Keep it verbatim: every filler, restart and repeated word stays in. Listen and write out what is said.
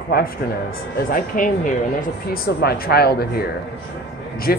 Question is, as I came here and there's a piece of my childhood here.